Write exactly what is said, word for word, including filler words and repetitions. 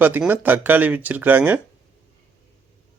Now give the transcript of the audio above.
பார்த்தீங்கன்னா தக்காளி வச்சுருக்காங்க.